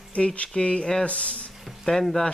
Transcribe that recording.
HKS 10-